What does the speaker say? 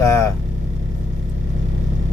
Sa.